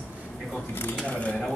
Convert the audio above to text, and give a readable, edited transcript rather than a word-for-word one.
Que constituyen la verdadera.